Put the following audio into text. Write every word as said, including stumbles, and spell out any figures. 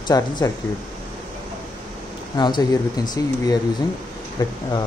Charging circuit. And also here we can see we are using uh,